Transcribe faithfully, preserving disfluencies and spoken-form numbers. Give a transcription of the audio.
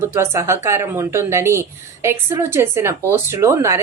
ప్రభుత్వ సహకారం ఉంటుందని ఎక్స్లో చేసిన పోస్టులో.